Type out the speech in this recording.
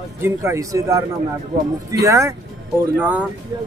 जिनका हिस्सेदार ना महबूबा मुफ्ती है और ना।